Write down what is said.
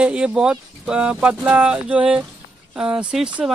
ये बहुत पतला जो है सीड्स से।